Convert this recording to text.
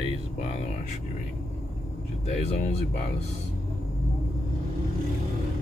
10 balas, eu acho que vem. De 10 a 11 balas.